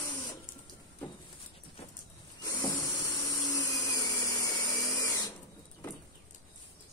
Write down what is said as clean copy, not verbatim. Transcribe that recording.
(no speech)